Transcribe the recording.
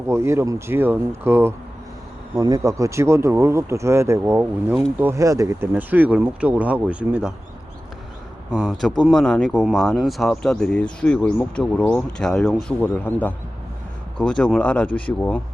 이름 지은 그 뭡니까, 그 직원들 월급도 줘야 되고 운영도 해야 되기 때문에 수익을 목적으로 하고 있습니다. 저뿐만 아니고 많은 사업자들이 수익을 목적으로 재활용 수거를 한다. 그 점을 알아주시고.